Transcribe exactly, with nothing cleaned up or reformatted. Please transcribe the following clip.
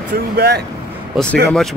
Two back. Let's see how much.